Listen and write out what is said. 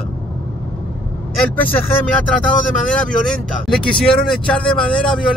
El PSG me ha tratado de manera violenta. Le quisieron echar de manera violenta.